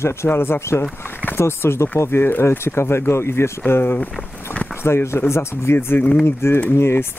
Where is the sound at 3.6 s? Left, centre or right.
Left.